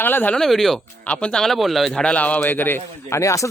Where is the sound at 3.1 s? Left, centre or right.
Left.